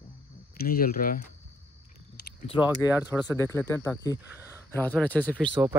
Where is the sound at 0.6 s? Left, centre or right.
Left.